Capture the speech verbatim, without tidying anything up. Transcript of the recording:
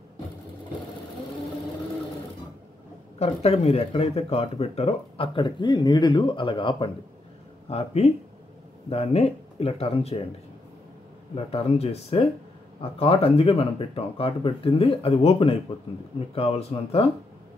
కరెక్ట్గా మీరు ఎక్కడైతే కాటు పెట్టారో అక్కడికి నీడిలు అలాగ ఆపండి. ఆపి దాన్ని ఇలా టర్న్ చేయండి. ఇలా టర్న్ చేస్తే ఆ కాటు అందుకే మనం పెట్టాం, కాటు పెట్టింది అది ఓపెన్ అయిపోతుంది. మీకు కావాల్సినంత.